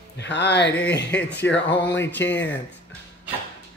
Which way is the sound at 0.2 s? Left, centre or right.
Left.